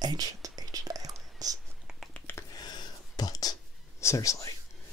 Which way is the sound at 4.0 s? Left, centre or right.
Left.